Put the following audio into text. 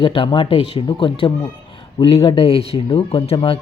ఇక టమాటా వేసిండు, కొంచెం ఉల్లిగడ్డ వేసిండు, కొంచెం.